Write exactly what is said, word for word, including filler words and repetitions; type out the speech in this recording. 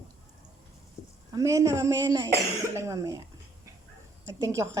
Mamaya na, mamaya na. Ito lang mamaya. Nag-thank you ka.